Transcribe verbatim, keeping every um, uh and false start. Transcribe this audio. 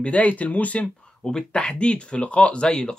بداية الموسم، وبالتحديد في لقاء زي لقاء.